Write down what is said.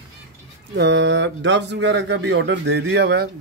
Doves वगैरह का भी ऑर्डर दे दिया हुआ है।